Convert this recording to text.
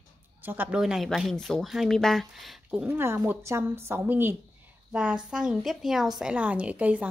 Cho cặp đôi này. Và hình số 23 cũng là 160.000. Và sang hình tiếp theo sẽ là những cây dáng.